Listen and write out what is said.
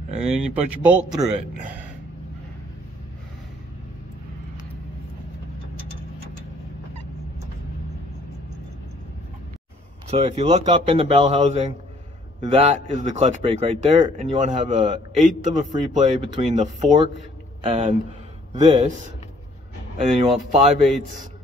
And then you put your bolt through it. So if you look up in the bell housing, that is the clutch brake right there, and you want to have a eighth of a free play between the fork and this, and then you want 5/8